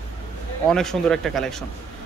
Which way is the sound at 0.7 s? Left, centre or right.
Centre.